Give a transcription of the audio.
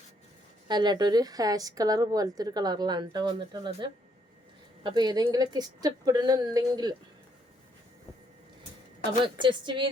അല്ല കേട്ടോ, ഒരു ഹാഷ് കളർ പോലത്തെ ഒരു കളറിലാണ് കേട്ടോ വന്നിട്ടുള്ളത്. അപ്പോൾ ഏതെങ്കിലുമൊക്കെ ഇഷ്ടപ്പെടുന്നുണ്ടെങ്കിൽ, അപ്പോൾ ചെസ്റ്റ് വീതി.